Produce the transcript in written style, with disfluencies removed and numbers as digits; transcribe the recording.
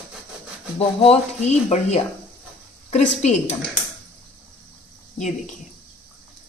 बहुत ही बढ़िया क्रिस्पी एकदम। ये देखिए।